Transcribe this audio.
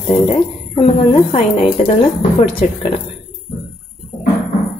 നമുക്കൊന്ന് ഫൈനായിട്ട് ഇതൊന്ന് പൊടിച്ചെടുക്കണം.